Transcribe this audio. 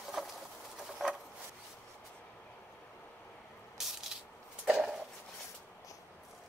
(no speech)